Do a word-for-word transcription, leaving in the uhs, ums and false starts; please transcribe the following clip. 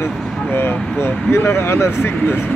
Uh, vir enige ander siektes.